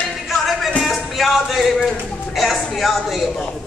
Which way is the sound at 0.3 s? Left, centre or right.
Centre.